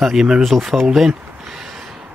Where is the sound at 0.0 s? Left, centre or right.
Centre.